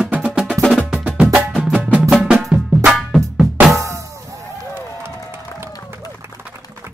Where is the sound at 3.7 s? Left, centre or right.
Right.